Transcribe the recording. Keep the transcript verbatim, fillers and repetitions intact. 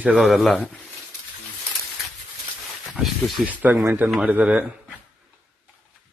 ದೇಶದವರೆಲ್ಲ ಅಷ್ಟು ಶಿಸ್ತಾಗಿ ಮೇಂಟೈನ್ ಮಾಡಿದ್ದಾರೆ.